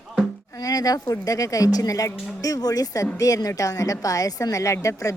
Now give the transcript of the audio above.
അങ്ങനെ ഇതാ ഫുഡൊക്കെ കഴിച്ച് നല്ല അടിപൊളി സദ്യയായിരുന്നു കേട്ടോ. നല്ല പായസം, നല്ല.